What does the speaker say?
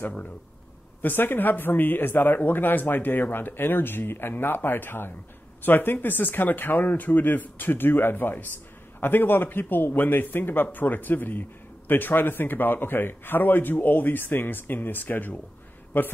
Evernote. The second habit for me is that I organize my day around energy and not by time. So I think this is kind of counterintuitive to do advice. I think a lot of people, when they think about productivity, they try to think about, okay, how do I do all these things in this schedule? But